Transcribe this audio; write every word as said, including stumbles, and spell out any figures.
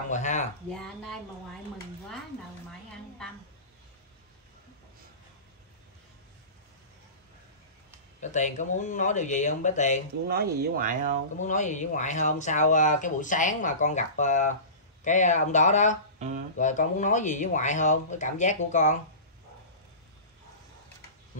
Rồi ha. Dạ nay mà ngoại mừng quá, nào ngoại an tâm. Bé Tiền có muốn nói điều gì không bé Tiền? Muốn nói gì với ngoại không? Có muốn nói gì với ngoại không? Sau cái buổi sáng mà con gặp cái ông đó đó. Ừ. Rồi con muốn nói gì với ngoại không? Cái cảm giác của con.